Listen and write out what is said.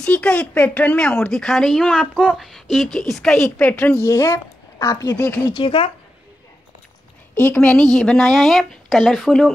इसी का एक पैटर्न मैं और दिखा रही हूँ आपको। एक इसका एक पैटर्न ये है, आप ये देख लीजिएगा। एक मैंने ये बनाया है कलरफुल।